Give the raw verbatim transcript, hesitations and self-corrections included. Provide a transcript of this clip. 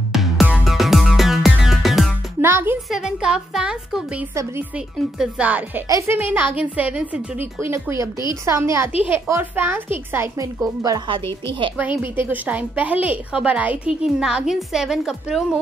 नागिन सेवन का फैंस को बेसब्री से इंतजार है। ऐसे में नागिन सेवन से जुड़ी कोई न कोई अपडेट सामने आती है और फैंस की एक्साइटमेंट को बढ़ा देती है। वहीं बीते कुछ टाइम पहले खबर आई थी कि नागिन सेवन का प्रोमो।